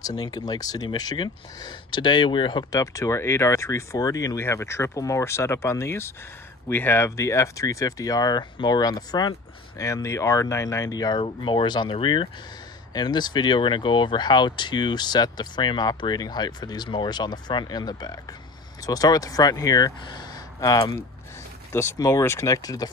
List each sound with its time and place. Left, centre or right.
0.0 s speech: centre